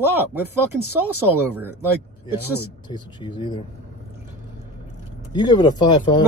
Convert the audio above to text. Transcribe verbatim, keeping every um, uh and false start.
Slop with fucking sauce all over it. Like, it's just Yeah, I don't really taste the cheese either. You give it a five five.